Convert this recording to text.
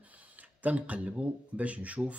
تنقلبوا باش نشوف.